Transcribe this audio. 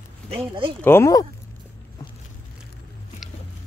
Déjela, déjela. ¿Cómo?